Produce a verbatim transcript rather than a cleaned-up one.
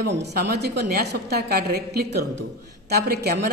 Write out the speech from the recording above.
ଏବଂ ସାମାଜିକ ନ୍ୟାୟ ସପ୍ତାହ କାର୍ଡରେ କ୍ଲିକ୍ କରନ୍ତୁ। ତାପରେ କ୍ୟାମେରା।